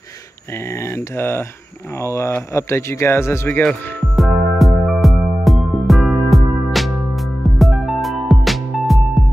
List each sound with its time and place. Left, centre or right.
0.5 s a man's voice: left
4.1 s music: centre